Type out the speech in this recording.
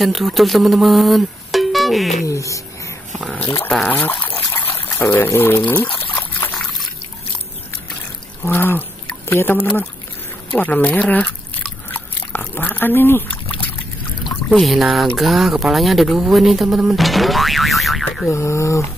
Ikan tutul teman-teman. Wih, mantap. Kalau yang ini, wow, dia teman-teman, warna merah. Apaan ini? Wih, naga, kepalanya ada dua nih teman-teman. Wow.